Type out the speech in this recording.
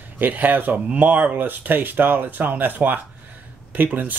It has a marvelous taste all its own. That's why people in